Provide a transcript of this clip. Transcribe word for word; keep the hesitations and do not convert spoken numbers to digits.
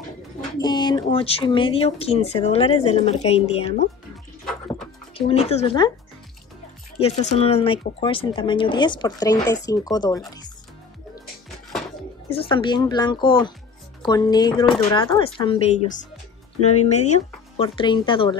En ocho y medio, quince dólares de la marca Andiamo. Qué bonitos, ¿verdad? Y estas son unas Michael Kors en tamaño diez por treinta y cinco dólares. Esos también blanco con negro y dorado están bellos. Nueve y medio por treinta dólares.